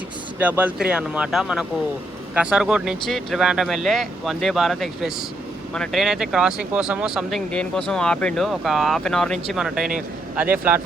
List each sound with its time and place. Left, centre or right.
0.3 s speech: centre